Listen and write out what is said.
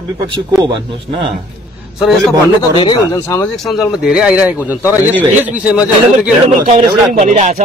विपक्षी को हो भन्नुहोस् न। सर, यस्ता भन्ने त धेरै हुन्छन्, सामाजिक सञ्जालमा धेरै आइरहेको हुन्छन्, तर यस विषयमा चाहिँ तृणमूल कङ्ग्रेसले पनि भनिरहेछ।